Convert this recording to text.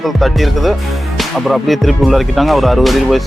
தட்டி இருக்குது. அப்புறம் அப்படியே திருப்பி உள்ள இறக்கிட்டாங்க. ஒரு 60 அடியில் போய்.